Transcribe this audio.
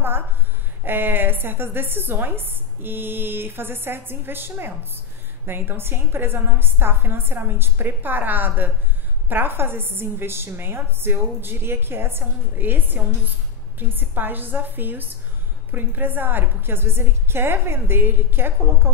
Tomar certas decisões e fazer certos investimentos, né? Então, se a empresa não está financeiramente preparada para fazer esses investimentos, eu diria que esse é um dos principais desafios para o empresário, porque às vezes ele quer vender, ele quer colocar